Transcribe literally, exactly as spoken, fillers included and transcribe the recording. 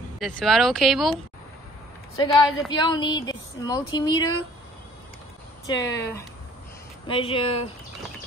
The throttle cable. So guys, if y'all need this multimeter to measure.